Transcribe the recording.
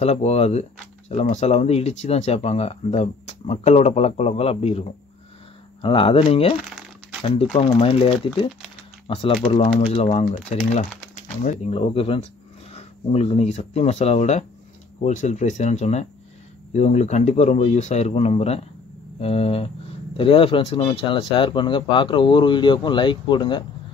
மசாலா போகாது. சில மசாலா வந்து இடித்து தான் சேர்ப்பாங்க. அந்த மக்களோட பழக்க வழக்கங்கள் அப்படி இருக்கும். அதனால் அதை நீங்கள் கண்டிப்பாக உங்கள் மைண்டில் ஏற்றிட்டு மசாலா பொருள் வாங்கும் போதில் வாங்க, சரிங்களா? அது மாதிரி சரிங்களா? ஓகே ஃப்ரெண்ட்ஸ், உங்களுக்கு இன்றைக்கி சக்தி மசாலாவோட ஹோல்சேல் ப்ரைஸ் என்னன்னு சொன்னேன். இது உங்களுக்கு கண்டிப்பாக ரொம்ப யூஸ் ஆகிருக்கும்னு நம்புகிறேன். தெரியாத ஃப்ரெண்ட்ஸுக்கு நம்ம சேனலை ஷேர் பண்ணுங்கள். பார்க்குற ஒவ்வொரு வீடியோக்கும் லைக் போடுங்க.